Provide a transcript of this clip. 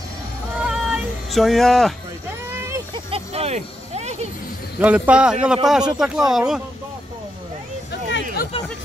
Hoi. Sonja. Hey. Hoi. Jelle pa zit daar klaar hoor. Oh, kijk, opa zit.